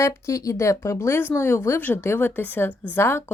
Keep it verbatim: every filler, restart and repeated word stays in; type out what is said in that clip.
Рецепті іде приблизною, ви вже дивитеся за